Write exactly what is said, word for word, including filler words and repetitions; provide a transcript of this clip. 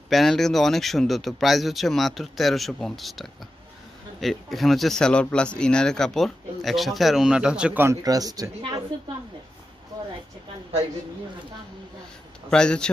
প্যানেলটা কিন্তু অনেক সুন্দর। তো প্রাইস হচ্ছে মাত্র তেরোশো পঞ্চাশ টাকা। এখানে হচ্ছে সালোয়ার প্লাস ইনারের কাপড় একসাথে, আর ওনাটা হচ্ছে কন্ট্রাস্টে। প্রাইস হচ্ছে।